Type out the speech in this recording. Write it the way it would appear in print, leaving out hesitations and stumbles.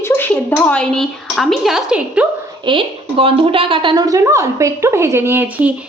সেদ্ধ হয়নি, আমি জাস্ট একটু এর গন্ধটা কাটানোর জন্য অল্প একটু ভেজে নিয়েছি।